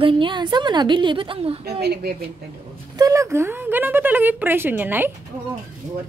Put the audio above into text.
Ganyan. Saan mo nabili? Ba't ang mahal? Doon may nagbebenta doon. Talaga? Ganun ba talaga yung presyo niya, Nay? Oo.